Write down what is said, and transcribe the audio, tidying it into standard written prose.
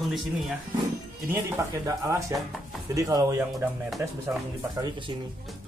Di sini ya. Ininya dipakai alas ya. Jadi kalau yang udah menetes bisa langsung dipakai lagi ke sini.